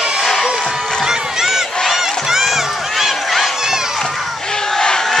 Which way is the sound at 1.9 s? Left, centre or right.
Centre.